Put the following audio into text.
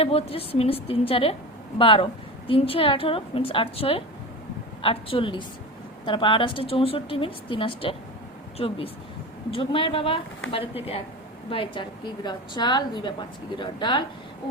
32 means 3 4 12, 3 6 18 means 8 6 48, তারপর 8 8 64 means 3 8 24। যোগমায়ার বাবা বাজার থেকে 1/4 কিগ্রা চাল, 2/5 কিগ্রা ডাল ও।